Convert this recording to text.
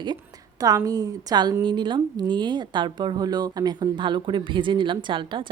তো আমি চাল নিয়ে নিলাম, নিয়ে তারপর হলো আমি এখন ভালো করে ভেজে নিলাম চালটা।